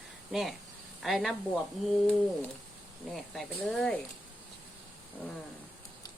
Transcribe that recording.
เนี่ยอะไรนะบวบงู เนี่ยใส่ไปเลย